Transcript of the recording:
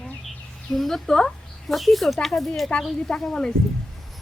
সুন্দর তো, সত্যি তো টাকা দিয়ে কাগজ দিয়ে টাকা বানাইছি।